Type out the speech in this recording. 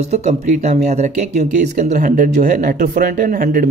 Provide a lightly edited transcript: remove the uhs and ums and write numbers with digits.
दोस्तों कंप्लीट नाम याद रखें क्योंकि इसके अंदर 100 जो है नाइट्रोफ्यूरेंटोइन 100।